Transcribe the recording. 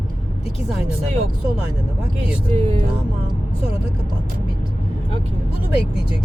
Dikiz aynana bak, Kimse yok. Sol aynana bak, Geçti. girdin. Tamam. Sonra da kapattın, bitti. Okey. Bunu bekleyeceksin.